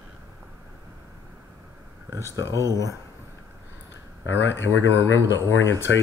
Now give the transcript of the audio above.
That's the old one. All right, and we're gonna remember the orientation.